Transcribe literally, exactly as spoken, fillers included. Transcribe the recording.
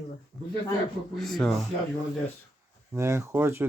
Буде тепло, поїдеш Все. на пляж в Одесу. Не хочу.